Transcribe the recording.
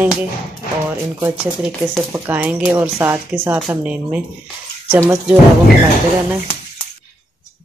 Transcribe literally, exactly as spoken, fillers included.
और इनको अच्छे तरीके से पकाएंगे और साथ के साथ हमने इनमें चम्मच जो है वो हिलाते रहना है।